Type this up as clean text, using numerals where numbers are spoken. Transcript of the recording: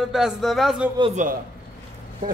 Бяс да бяс кьузва.